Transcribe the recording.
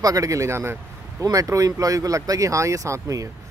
पकड़ के ले जाना है। तो मेट्रो एम्प्लॉय को लगता है कि हाँ ये साथ में ही है।